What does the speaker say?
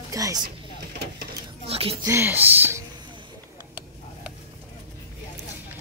Guys, look at this.